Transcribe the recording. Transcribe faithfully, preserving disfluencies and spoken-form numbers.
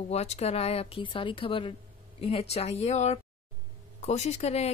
Watch कर रहा है, आपकी सारी खबर इन्हें चाहिए और कोशिश कर रहे हैं।